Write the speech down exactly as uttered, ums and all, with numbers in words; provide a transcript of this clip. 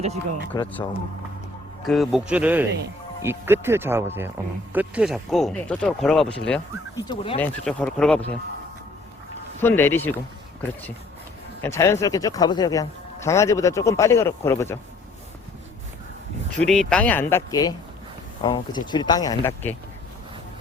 지금. 그렇죠. 그 목줄을 네. 이 끝을 잡아보세요. 어, 끝을 잡고 네. 저쪽으로 걸어가 보실래요? 이쪽으로요? 네, 저쪽 걸어, 걸어가 보세요. 손 내리시고. 그렇지. 그냥 자연스럽게 쭉 가보세요. 그냥 강아지보다 조금 빨리 걸어, 걸어보죠. 줄이 땅에 안 닿게. 어, 그치. 줄이 땅에 안 닿게.